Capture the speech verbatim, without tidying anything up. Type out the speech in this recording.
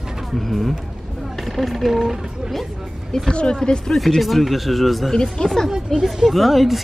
Mhm. Este o... Vezi? Este și o ferestruică ceva. Ferestruică așa jos, da. E deschisă? E deschisă. Da, e deschisă.